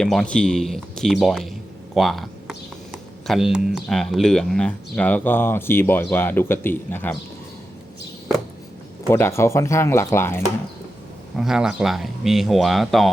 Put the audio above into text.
มส์บอนด์ขี่บ่อยกว่า คัน เหลืองนะ แล้วก็ขี่บ่อยกว่าดูคาตินะครับ product เขาค่อนข้างหลากหลายนะฮะ ค่อนข้างหลากหลาย มีหัวต่อ